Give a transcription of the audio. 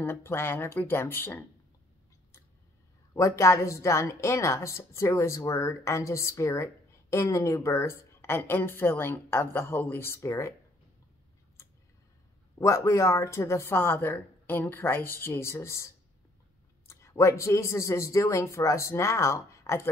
The plan of redemption, what God has done in us through his word and his spirit in the new birth and infilling of the Holy Spirit, what we are to the Father in Christ Jesus, what Jesus is doing for us now at the